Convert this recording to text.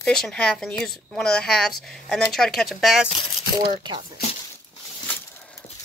fish in half and use one of the halves and then try to catch a bass or catfish.